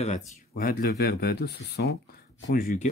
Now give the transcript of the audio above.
وهاد les verbes هادو ce sont conjugués.